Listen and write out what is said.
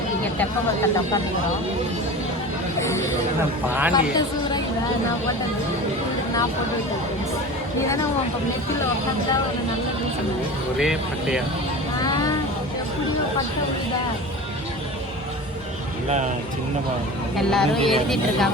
இங்கே தெப்ப குளத்தாண்ட உட்காந்துக்கிறோம். பாண்டி. பட்டை சூறாக நான் போட்டது, நான் போட்டு விட்டது. நீ தானே உன் நெத்தியில் உட்காந்தா உன்னை நல்லதுன்னு சொன்னாங்க. ஒரே பட்டையா? எப்படியோ பட்டை உழுதா. எல்லாம் சின்ன எல்லாரும் எழுதிட்டு இருக்காங்க.